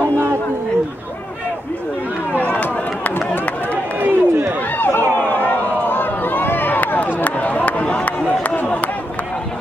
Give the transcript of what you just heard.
Mati.